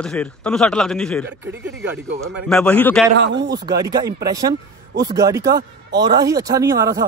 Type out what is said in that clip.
फिर ਤੈਨੂੰ ਸੱਟ ਲੱਗ ਜਾਂਦੀ फिर। खड़ी खड़ी गाड़ी को मैं वही तो कह रहा हूँ, उस गाड़ी का इंप्रेशन, उस गाड़ी का ऑरा ही अच्छा नहीं आ रहा था।